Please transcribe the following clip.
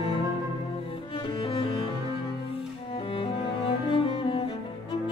(no speech)